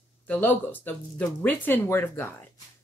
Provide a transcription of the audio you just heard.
The Logos, the written word of God.